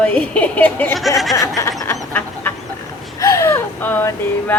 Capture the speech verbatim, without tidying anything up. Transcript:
Oh, di ba?